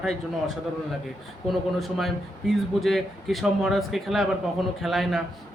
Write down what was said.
জন্য অসাধারণ লাগে। কোনো কোনো সময় পিচ বুঝে কেশব মহারাজকে খেলায়, আবার কখনো খেলায় না।